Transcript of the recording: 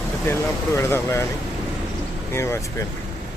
అయితే వెళ్ళినప్పుడు పెడదాంలే అని నేను మర్చిపోయాను.